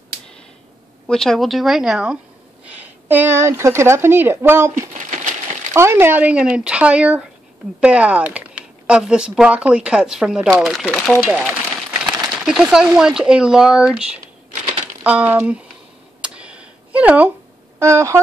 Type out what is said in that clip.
which I will do right now, and cook it up and eat it. Well, I'm adding an entire bag of this broccoli cuts from the Dollar Tree, a whole bag, because I want a large, you know,